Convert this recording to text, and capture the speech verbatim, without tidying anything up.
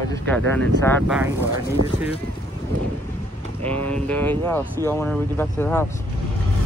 I just got done inside buying what I needed to. And uh, yeah, I'll see y'all whenever we get back to the house.